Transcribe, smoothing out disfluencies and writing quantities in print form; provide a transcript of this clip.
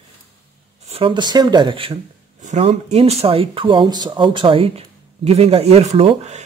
From the same direction, from inside to outside, giving a airflow.